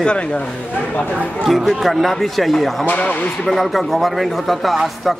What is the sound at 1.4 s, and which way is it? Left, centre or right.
Speech, centre.